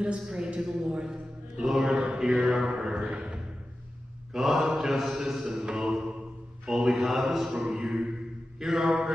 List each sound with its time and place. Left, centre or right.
0.0 s a man's voice: right
1.0 s mantra: centre
1.9 s mantra: right
2.1 s speech: centre
4.3 s a man's voice: centre
7.5 s speech: centre